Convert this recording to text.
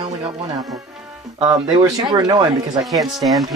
I only got one apple. They were super annoying because I can't stand